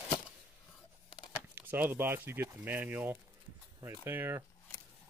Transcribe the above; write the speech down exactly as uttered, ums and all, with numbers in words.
So out of the box, you get the manual right there.